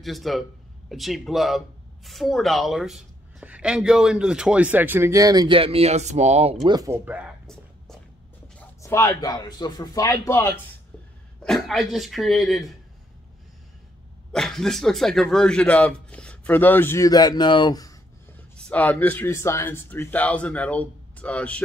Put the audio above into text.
Just a cheap glove, $4. And go into the toy section again and get me a small wiffle bat. $5. So for $5, I just created, this looks like a version of, for those of you that know, Mystery Science 3000, that old show.